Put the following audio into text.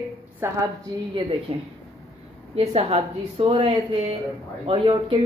साहब जी ये देखें, ये साहब जी सो रहे थे और ये उठ के भी।